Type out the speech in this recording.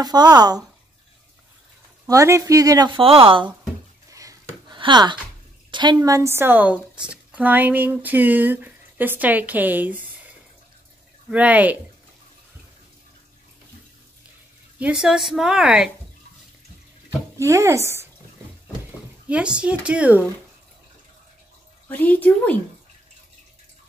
Fall? What if you're gonna fall? Huh. 10 months old, climbing to the staircase. Right. You're so smart. Yes. Yes, you do. What are you doing?